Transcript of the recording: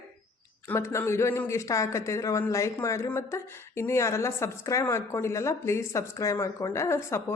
ಮತ್ತು ನಮ್ಮ ವಿಡಿಯೋ ನಿಮ್ಗೆ ಇಷ್ಟ ಆಕತ್ತಿದ್ರೆ ಒಂದು ಲೈಕ್ ಮಾಡಿರಿ. ಮತ್ತು ಇನ್ನೂ ಯಾರೆಲ್ಲ ಸಬ್ಸ್ಕ್ರೈಬ್ ಮಾಡ್ಕೊಂಡಿಲ್ಲಲ್ಲ, ಪ್ಲೀಸ್ ಸಬ್ಸ್ಕ್ರೈಬ್ ಮಾಡ್ಕೊಂಡು ಸಪೋರ್ಟ್.